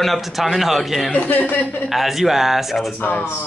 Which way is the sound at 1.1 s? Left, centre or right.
Left.